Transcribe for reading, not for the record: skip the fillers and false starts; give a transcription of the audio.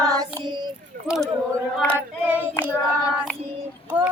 हुरहुर वाटते जीवासी.